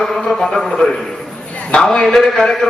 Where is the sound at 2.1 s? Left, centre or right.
Centre.